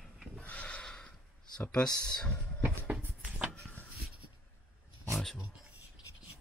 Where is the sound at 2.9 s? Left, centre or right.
Centre.